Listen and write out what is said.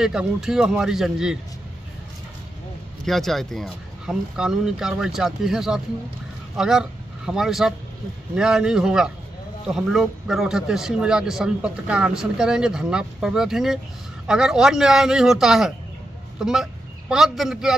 एक अंगूठी और हमारी जंजीर। क्या चाहते हैं आप? हम कानूनी कार्रवाई चाहते हैं साथियों। अगर हमारे साथ न्याय नहीं होगा तो हम लोग गरौठा तहसील में जाके सभी पत्रकार अनशन करेंगे, धरना पर बैठेंगे। अगर और न्याय नहीं होता है तो मैं 5 दिन के।